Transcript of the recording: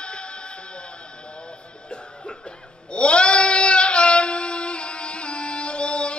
والأمر.